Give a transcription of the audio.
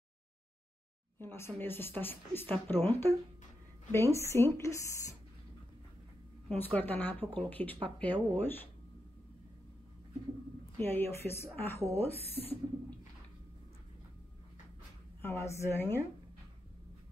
E a nossa mesa está pronta, bem simples. Uns guardanapos eu coloquei de papel hoje. E aí eu fiz arroz, a lasanha.